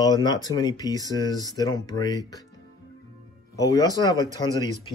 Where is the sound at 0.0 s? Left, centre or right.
Centre.